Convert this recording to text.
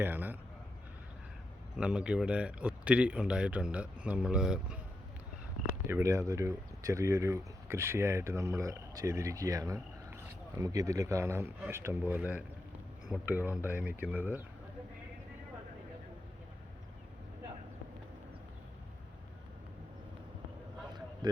ആണ്. നമുക്കിവിടെ ഒത്തിരി ഉണ്ടായിട്ടുണ്ട്. നമ്മൾ ഇവിടെ അതൊരു ചെറിയൊരു കൃഷിയായിട്ട് നമ്മൾ ചെയ്തിരിക്കുകയാണ്. നമുക്കിതിൽ കാണാം ഇഷ്ടംപോലെ മുട്ടുകളുണ്ടായി നിൽക്കുന്നത്.